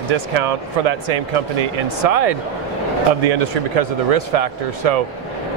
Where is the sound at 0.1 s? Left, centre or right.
Right.